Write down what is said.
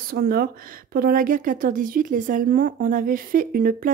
En or. Pendant la guerre 14-18, les Allemands en avaient fait une place.